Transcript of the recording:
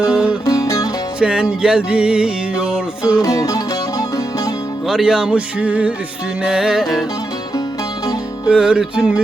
Sen gel diyorsun, kar yağmış üstüne, örtünmüş.